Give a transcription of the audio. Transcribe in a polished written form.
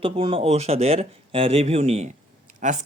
গুরুত্বপূর্ণ ঔষধের রিভিউ নিয়ে। আজকে।